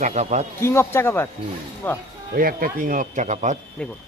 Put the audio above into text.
চাকাপাত। King of চাকাপাত। বাহ। ওই একটা কিং অফ চাকাপাত। দেখুন।